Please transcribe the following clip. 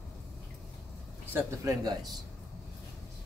Set the flame, guys.